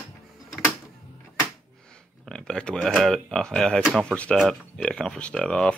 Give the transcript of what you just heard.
Right back the way I had it. Oh, yeah, I had Comfortstat. Yeah, Comfortstat off.